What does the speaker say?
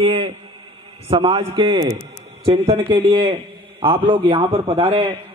समाज के चिंतन के लिए आप लोग यहाँ पर पधारे।